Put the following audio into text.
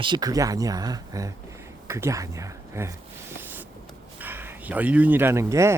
그게 아니야. 예, 그게 아니야. 예. 연륜이라는 게.